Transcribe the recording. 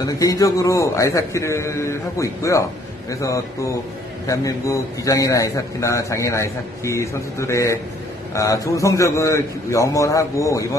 저는 개인적으로 아이스하키를 하고 있고요. 그래서 또 대한민국 비장애인 아이스하키나 장애인 아이스하키 선수들의 좋은 성적을 염원하고 이번.